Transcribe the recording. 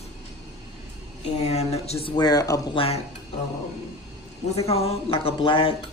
And just wear a black, what's it called? Like a black